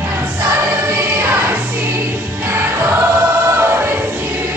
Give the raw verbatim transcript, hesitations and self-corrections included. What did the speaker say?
And suddenly I see that all is new.